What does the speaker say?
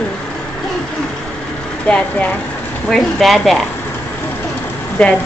Dada. Where's Dada? Dada.